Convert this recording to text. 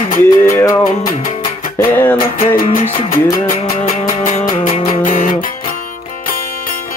Again, in my face again.